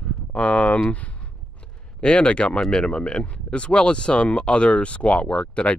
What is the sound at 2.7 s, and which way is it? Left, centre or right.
Speech, left.